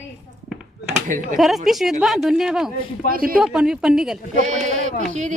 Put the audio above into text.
खरंच पिशवीत बांधून न्या भाऊ, ती टोपण बिपण निघल. पिशवी.